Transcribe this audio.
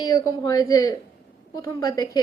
এরকম হয় যে প্রথমবার দেখে।